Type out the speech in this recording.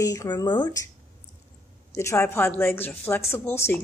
Remote. The tripod legs are flexible, so you